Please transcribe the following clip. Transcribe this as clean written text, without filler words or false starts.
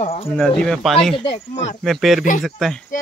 नदी में पानी में पैर भींग सकता है।